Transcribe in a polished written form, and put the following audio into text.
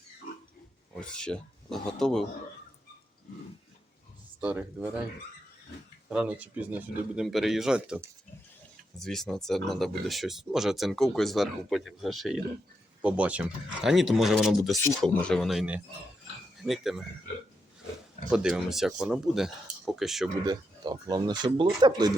Ось ще заготовив старих дверей. Рано чи пізно сюди будемо переїжджати, то, звісно, це треба буде щось. Може, оцинковкою зверху потім зашиємо. Побачимо. А ні, то може воно буде сухо, може воно і не гнитиме. Подивимось, як воно буде. Поки що буде так. Головне, щоб було тепло.